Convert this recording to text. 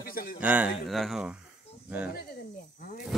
হ্যাঁ, রাখো। হ্যাঁ।